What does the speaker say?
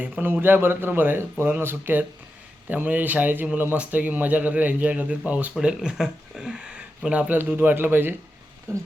पण उद्या बरं तर बरं आहे, पोरांना सुट्टी आहेत, त्यामुळे शाळेची मुलं मस्त की मजा करतील, एन्जॉय करतील. पाऊस पडेल पण आपल्याला दूध वाटलं पाहिजे. तर.